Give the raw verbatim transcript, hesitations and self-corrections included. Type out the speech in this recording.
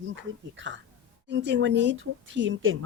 ยิ่งขึ้นอีกค่ะ จริงๆ วันนี้ทุกทีมเก่ง